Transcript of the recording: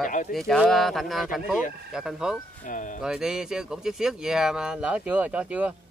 Đi chợ thành phố, chợ thành phố. Rồi đi cũng chiếc xiếc về mà lỡ chưa cho chưa.